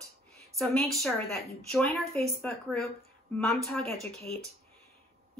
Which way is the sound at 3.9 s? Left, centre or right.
Right.